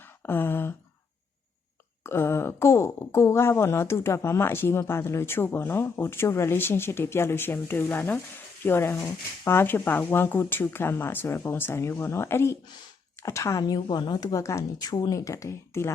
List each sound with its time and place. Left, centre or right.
0.2 s a sound: left
2.0 s speech: left
13.2 s speech: left